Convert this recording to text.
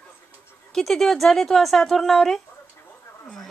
किती दिवस झाले तू असं अथुरणावर रे?